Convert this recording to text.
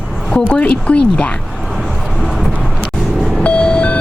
고골 입구입니다.